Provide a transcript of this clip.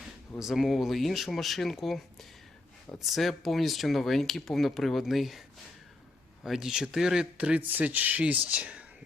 Замовили іншу машинку. Це повністю новенький повноприводний ID4 36.